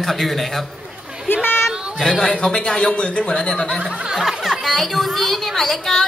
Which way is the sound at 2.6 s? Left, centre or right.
Left.